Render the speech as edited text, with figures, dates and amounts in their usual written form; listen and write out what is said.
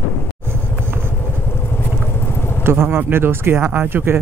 तो हम अपने दोस्त के यहाँ आ चुके हैं।